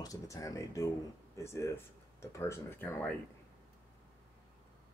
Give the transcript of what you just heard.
Most of the time they do is if the person is kind of like.